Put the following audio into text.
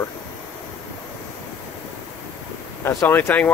That's the only thing.